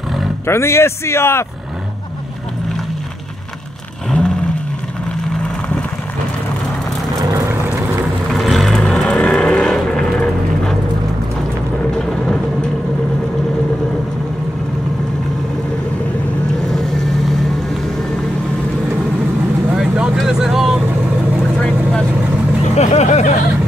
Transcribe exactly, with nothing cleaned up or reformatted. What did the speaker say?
Turn the E S C off. All right, don't do this at home. We're trained professionals.